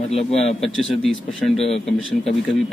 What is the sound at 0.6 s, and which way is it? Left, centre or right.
Speech, centre.